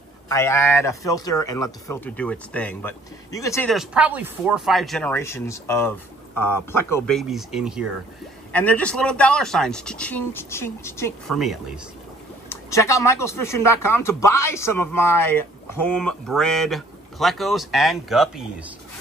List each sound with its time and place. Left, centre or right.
0.3 s speech: centre